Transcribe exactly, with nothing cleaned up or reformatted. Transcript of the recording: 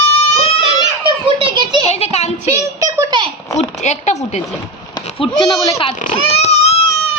একটা ফুটে গেছে। এই যে কাঁদছে। পিঙ্কটা কোথায়? ফুট একটা ফুটেছে, ফুটছে না বলে কাঁদছে।